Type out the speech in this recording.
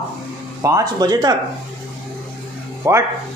5 बजे तक? व्हाट?